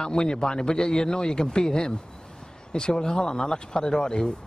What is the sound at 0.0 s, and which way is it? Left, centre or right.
Speech, left.